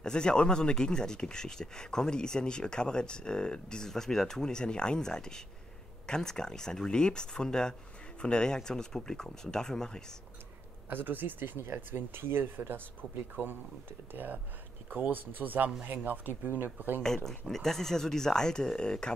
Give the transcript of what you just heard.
Das ist ja auch immer so eine gegenseitige Geschichte. Comedy ist ja nicht, Kabarett, dieses, was wir da tun, ist ja nicht einseitig. Kann es gar nicht sein. Du lebst von der Reaktion des Publikums und dafür mache ich's. Also du siehst dich nicht als Ventil für das Publikum, der die großen Zusammenhänge auf die Bühne bringt. Das ist ja so diese alte